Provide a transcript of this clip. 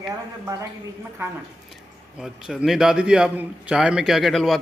11 से 12 के बीच में खाना। अच्छा, नहीं दादी जी, आप चाय में क्या क्या डलवाते?